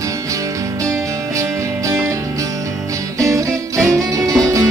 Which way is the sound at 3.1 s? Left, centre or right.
Right.